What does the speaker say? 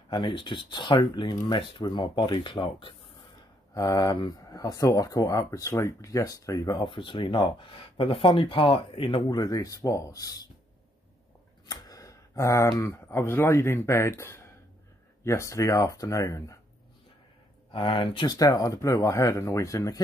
And it's just totally messed with my body clock. I thought I caught up with sleep yesterday, but obviously not. But the funny part in all of this was, I was laid in bed yesterday afternoon, and just out of the blue I heard a noise in the